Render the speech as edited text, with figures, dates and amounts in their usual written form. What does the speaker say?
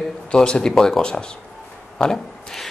todo ese tipo de cosas, ¿vale?